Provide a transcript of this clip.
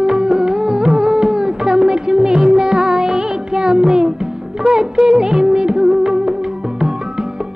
समझ में न आए क्या मैं बदले में दूं।